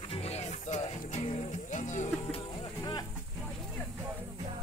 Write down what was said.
Место.